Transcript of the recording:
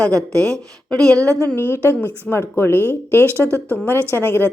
ಆಗತ್ತೆ. ನೋಡಿ, ಎಲ್ಲದನ್ನು ನೀಟಾಗಿ ಮಿಕ್ಸ್ ಮಾಡ್ಕೊಳ್ಳಿ. ಟೇಸ್ಟ್ ಅಂತೂ ತುಂಬಾ ಚೆನ್ನಾಗಿರುತ್ತೆ.